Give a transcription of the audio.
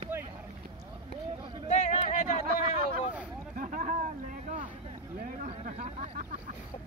तो यहाँ है जाता है होगा। लेगा।